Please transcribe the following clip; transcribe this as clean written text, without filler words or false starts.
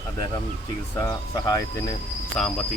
അദ്ദേഹം ചികിത്സാ സഹായത്തിന് സാമ്പത്തിക.